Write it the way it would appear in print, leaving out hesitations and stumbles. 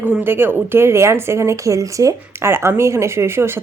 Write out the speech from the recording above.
ঘুম থেকে উঠে রেয়ান্স এখানে খেলছে আর আমি এখানে শুয়ে শুয়ে ওর সাথে।